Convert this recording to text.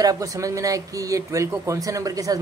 अगर आपको समझ में ना आए कि ये 12 को कौन से नंबर के साथ।